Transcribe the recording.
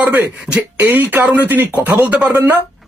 পারবে যে এই কারণে তিনি কথা বলতে পারবেন না?